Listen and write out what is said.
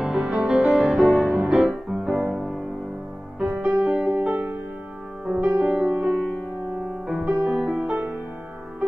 (no speech)